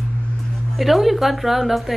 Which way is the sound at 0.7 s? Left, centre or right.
Centre.